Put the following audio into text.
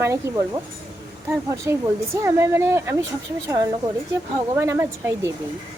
মানে কি বলবো, তার ভরসাই বলতেছি। আমার মানে আমি সবসময় স্মরণ করি যে ভগবান আমার জয় দেবেই।